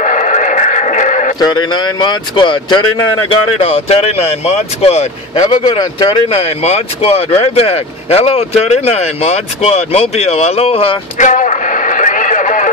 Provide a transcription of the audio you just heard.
39 Mod Squad, 39, I got it all. 39 Mod Squad. Have a good one, 39 Mod Squad. Right back. Hello, 39 Mod Squad. Mobile, aloha.